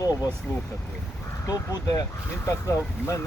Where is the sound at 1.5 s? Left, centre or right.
Left.